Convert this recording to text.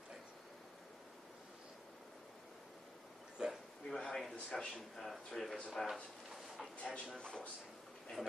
Yeah. We were having a discussion, three of us, about tension and forcing in